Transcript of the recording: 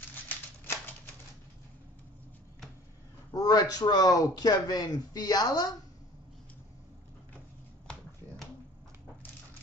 Retro Kevin Fiala.